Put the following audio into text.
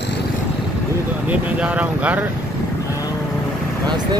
जी तो अभी मैं जा रहा हूँ घर, मैं हूँ रास्ते।